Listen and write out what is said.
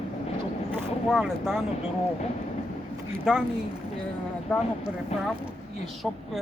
Щоб врахували дану дорогу і дану переправу, і щоб.